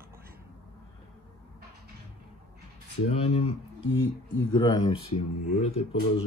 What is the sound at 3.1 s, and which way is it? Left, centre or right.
Speech, centre.